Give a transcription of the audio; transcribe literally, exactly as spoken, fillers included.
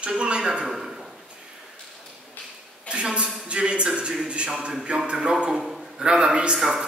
Szczególnej nagrody. W tysiąc dziewięćset dziewięćdziesiątym piątym roku Rada Miejska w